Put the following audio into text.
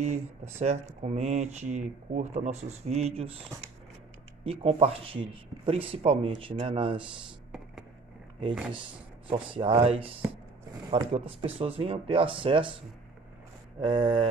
Tá certo? Comente, curta nossos vídeos e compartilhe, principalmente, né, nas redes sociais, para que outras pessoas venham ter acesso.